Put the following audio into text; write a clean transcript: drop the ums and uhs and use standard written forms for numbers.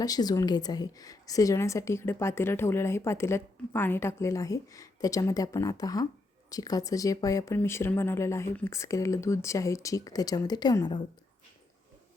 शिजवून घ्यायचं आहे. शिजवण्यासाठी इकडे पातेलं ठेवलेलं आहे, पातेल्यात पाणी टाकलेलं आहे. त्याच्यामध्ये आपण आता हा चिकाचं जे काही आपण मिश्रण बनवलेलं आहे, मिक्स केलेलं दूध जे आहे चीक, त्याच्यामध्ये ठेवणार आहोत.